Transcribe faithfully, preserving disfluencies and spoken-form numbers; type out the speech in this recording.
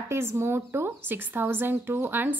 Is moved to six thousand two and.